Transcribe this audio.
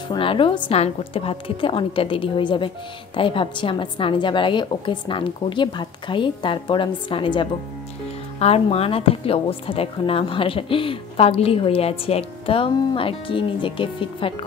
সোনারও স্নান করতে ভাত খেতে অনেকটা দেরি হয়ে যাবে, তাই ভাবছি আমার স্নানে যাবার আগে ওকে স্নান করিয়ে ভাত খাইয়ে তারপর আমি স্নানে যাব। আর মা না থাকলে অবস্থা দেখো না আমার, পাগলি হয়ে আছে একদম আর কি, নিজেকে ফিটফাট।